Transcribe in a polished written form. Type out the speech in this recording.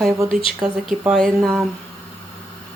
Хай водичка закипає на